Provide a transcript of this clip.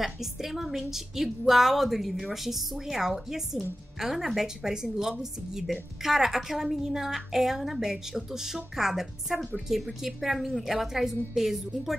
Extremamente igual ao do livro, eu achei surreal. E assim, a Annabeth aparecendo logo em seguida. Cara, aquela menina, ela é a Annabeth. Eu tô chocada. Sabe por quê? Porque pra mim ela traz um peso importante.